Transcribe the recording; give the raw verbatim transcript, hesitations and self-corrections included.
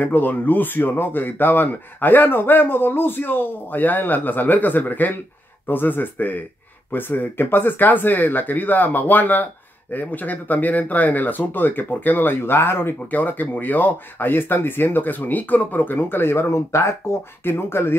Ejemplo, don Lucio, ¿no? Que gritaban, allá nos vemos, don Lucio, allá en las, las albercas del Vergel. Entonces, este, pues, eh, que en paz descanse la querida Maguana. Eh, mucha gente también entra en el asunto de que por qué no la ayudaron y por qué ahora que murió, ahí están diciendo que es un ícono, pero que nunca le llevaron un taco, que nunca le dieron.